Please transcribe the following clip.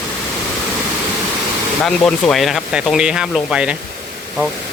ด้านบนสวยนะครับ แต่ตรงนี้ห้ามลงไปนะ เพราะ